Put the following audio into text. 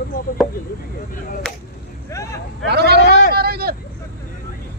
मारो मारो मारो इधर।